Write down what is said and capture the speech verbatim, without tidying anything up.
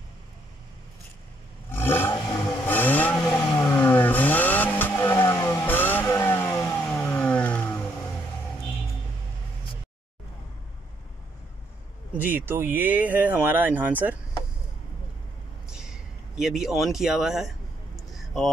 जी तो ये है हमारा इन्हांसर, ये अभी ऑन किया हुआ है। और।